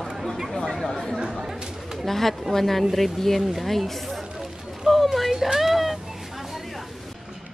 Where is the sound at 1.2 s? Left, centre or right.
Centre.